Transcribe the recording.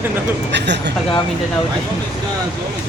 Taga Mindanao din.